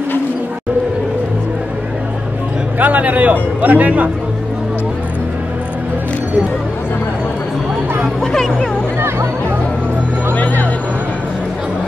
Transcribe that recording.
कहाँ लाने रे यो? पर टेन्टमा?